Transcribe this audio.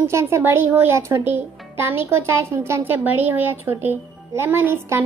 Shinchan से बड़ी हो या छोटी, टामिको चाहे शिनचैन से बड़ी हो या छोटी, लेमन is.